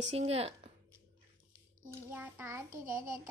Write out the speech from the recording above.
Sih enggak? Iya, tadi Dede.